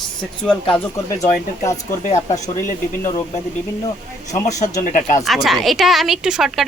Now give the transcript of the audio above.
Sexual কাজও করবে, জয়েন্টের কাজ করবে, আপনার শরীরের বিভিন্ন রোগ ব্যাধি, বিভিন্ন সমস্যার জন্য এটা কাজ করবে। আচ্ছা, এটা আমি একটু শর্টকাটে।